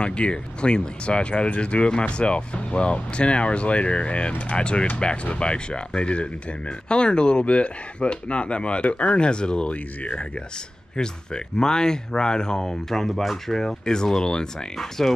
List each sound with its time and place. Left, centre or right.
0.0 s speech: left
11.0 s speech: centre
13.1 s speech: centre
13.5 s speech: centre
14.8 s speech: centre